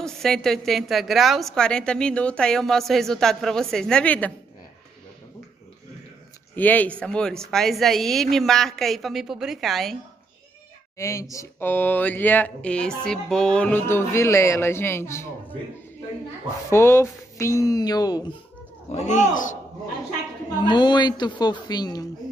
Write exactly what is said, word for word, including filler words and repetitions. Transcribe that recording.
cento e oitenta graus, quarenta minutos, aí eu mostro o resultado pra vocês, né, vida? É, E é isso, amores. Faz aí, me marca aí pra me publicar, hein? Gente, olha esse bolo do Vilela, gente. Fofinho. Olha isso. Muito fofinho.